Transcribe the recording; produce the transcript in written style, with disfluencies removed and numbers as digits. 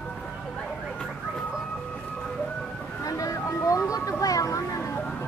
Sandal onggo-onggo tuh, Pak, yang mana?